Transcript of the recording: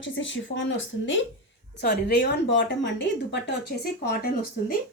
వచ్చేసి షిఫాన్ వస్తుంది, sorry, rayon bottom అండి. దుపట్టా వచ్చేసి కాటన్ వస్తుంది.